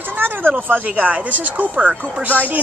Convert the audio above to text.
Another little fuzzy guy. This is Cooper. Cooper's ID